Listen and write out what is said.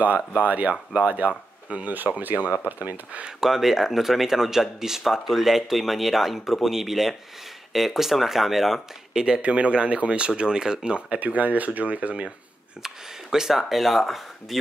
Varia, Vadia, non so come si chiama l'appartamento. Qua beh, naturalmente hanno già disfatto il letto in maniera improponibile. Questa è una camera ed è più o meno grande come il soggiorno di casa. No, è più grande del soggiorno di casa mia. Questa è la view.